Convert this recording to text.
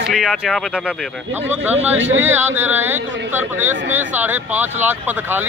इसलिए आज यहाँ पे धरना दे रहे हैं। हम लोग धरना इसलिए यहाँ दे रहे हैं कि उत्तर प्रदेश में 5.5 लाख पद खाली।